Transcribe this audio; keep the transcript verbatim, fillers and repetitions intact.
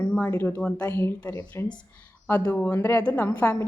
ಮಾಡಿರೋದು ಅಂತ ಹೇಳ್ತಾರೆ ಫ್ರೆಂಡ್ಸ್. ಅದು ಅಂದರೆ ಅದು ನಮ್ಮ ಫ್ಯಾಮಿಲಿ.